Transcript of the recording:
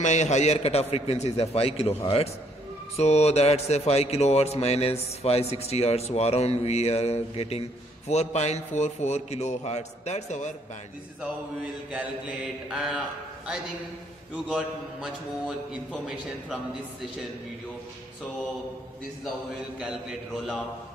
My higher cutoff frequency is a 5 kilohertz. So that's a 5 kilohertz minus 560 hertz. So around we are getting 4.44 kilohertz. That's our band. This is how we will calculate. I think you got much more information from this session video. So this is how we will calculate roll off.